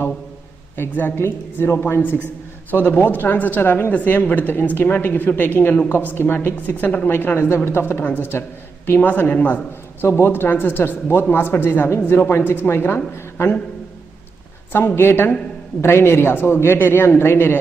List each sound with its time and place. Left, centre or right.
0.7 s a woman's voice: left
9.0 s a woman's voice: left
10.0 s a woman's voice: left
14.7 s a woman's voice: left